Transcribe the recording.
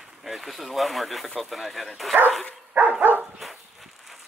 All right, this is a lot more difficult than I had anticipated.